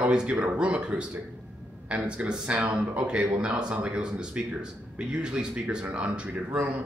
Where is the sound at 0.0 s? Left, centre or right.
Centre.